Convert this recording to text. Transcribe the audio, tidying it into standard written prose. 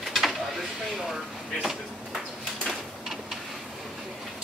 This thing or this.